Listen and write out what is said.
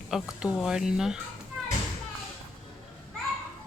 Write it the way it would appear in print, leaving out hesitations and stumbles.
Актуальна.